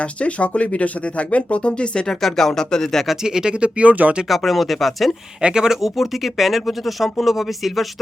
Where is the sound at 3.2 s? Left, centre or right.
Right.